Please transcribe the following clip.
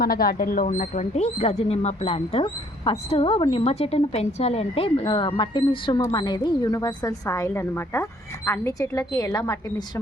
మన గార్డెన్లో ఉన్నటువంటి గజనిమ్మ ప్లాంట్. ఫస్ట్ నిమ్మ చెట్టును పెంచాలి అంటే మట్టి మిశ్రమం అనేది యూనివర్సల్ సాయిల్ అనమాట. అన్ని చెట్లకి ఎలా మట్టి మిశ్రమం